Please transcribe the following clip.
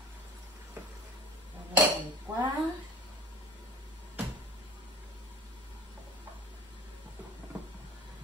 Quá.